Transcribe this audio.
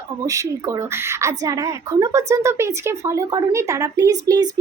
অবশ্যই করো। আর যারা এখনও পর্যন্ত পেজকে ফলো করোনি, তারা প্লিজ প্লিজ।